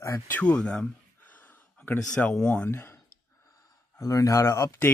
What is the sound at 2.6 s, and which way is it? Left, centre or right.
Speech, left.